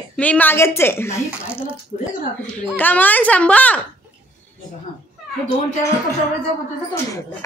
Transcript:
मी मागेच आहे. नाही, काय त्याला पुढे करा तिकडे. कमॉन संभा. हा. तो दोन चार वेळा.